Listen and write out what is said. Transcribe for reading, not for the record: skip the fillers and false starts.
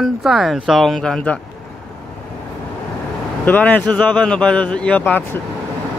站松山站。18点42分的班车是128次。